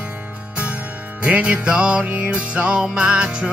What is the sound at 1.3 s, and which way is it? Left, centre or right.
Music, centre.